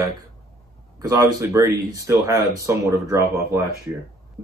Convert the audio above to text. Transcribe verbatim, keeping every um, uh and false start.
Because obviously Brady still had somewhat of a drop-off last year.